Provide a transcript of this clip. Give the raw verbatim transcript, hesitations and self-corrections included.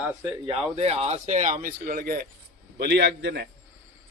ಆಸೆ ಯಾವುದೇ ಆಸೆ ಆಮಿಷಗಳಿಗೆ ಬಲಿಯಾಗ್ದೇನೆ.